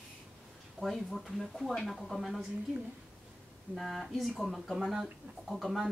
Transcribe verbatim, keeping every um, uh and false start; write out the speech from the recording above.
Kwa hivyo tumekuwa na kongamano zingine, na hizi kongamano kongamano.